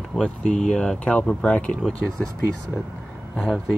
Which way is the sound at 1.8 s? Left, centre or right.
Centre.